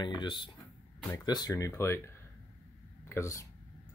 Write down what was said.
Don't you just make this your new plate? Because